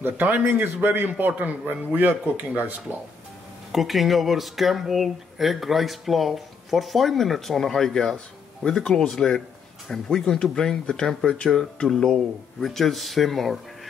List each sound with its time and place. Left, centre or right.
0.0 s a man's voice: right
1.6 s speech: right
3.7 s speech: centre
9.8 s speech: centre